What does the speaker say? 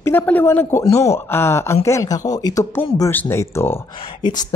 Pinapaliwanag ko, no, uncle, kako, ito pong verse na ito, it's